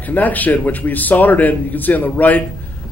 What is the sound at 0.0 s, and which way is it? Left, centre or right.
Speech, left.